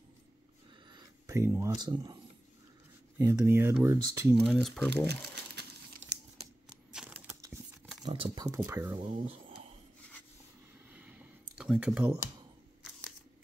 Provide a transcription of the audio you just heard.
Peyton Watson. Anthony Edwards, T minus purple. Lots of purple parallels. Clint Capela.